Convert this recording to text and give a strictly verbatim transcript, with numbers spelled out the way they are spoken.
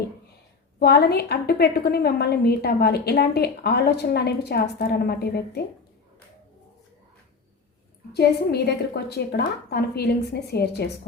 వాళ్ళని అడ్డు పెట్టుకుని మిమ్మల్ని మీట్ అవ్వాలి, ఇలాంటి ఆలోచనలు అనేవి చేస్తారనమాట ఈ వ్యక్తి. చేసి మీ దగ్గరకు వచ్చి ఇక్కడ తన ఫీలింగ్స్ని షేర్ చేసుకుంటారు.